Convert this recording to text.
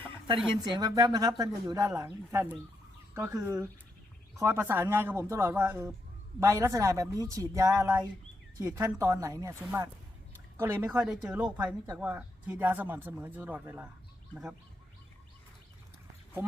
ถ้าได้ยินเสียงแวบๆนะครับ ท่านจะอยู่ด้านหลังอีกท่านหนึ่งก็คือ คอยประสานงานกับผมตลอดว่าใบลักษณะแบบนี้ฉีดยาอะไร ฉีดขั้นตอนไหนเนี่ยส่วนมาก ก็เลยไม่ค่อยได้เจอโรคภัยเนื่องจากว่าฉีดยาสม่ำเสมออยู่ตลอดเวลานะครับ